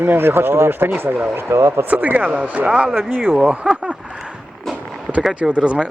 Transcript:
Mówię, chodź tu, będziesz tenisa grał. Szkoła Co ty gadasz? Ale miło. Poczekajcie, bo.